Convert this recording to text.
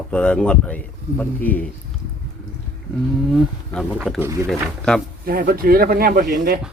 ตัวงวดไอ้วันที่ นั่นมันก็ถืออยู่เลยนะ ครับ จะให้เพิ่นถือแล้วเพิ่นแนมบ่เห็นเด้